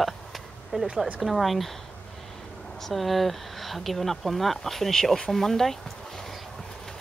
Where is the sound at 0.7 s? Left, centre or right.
Centre.